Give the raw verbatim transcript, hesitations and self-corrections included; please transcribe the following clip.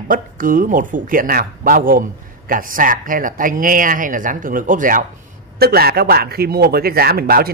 Bất cứ một phụ kiện nào, bao gồm cả sạc hay là tai nghe hay là dán cường lực ốp dẻo. Tức là các bạn khi mua với cái giá mình báo trên.